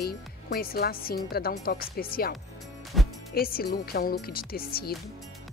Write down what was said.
Com esse lacinho para dar um toque especial. Esse look é um look de tecido.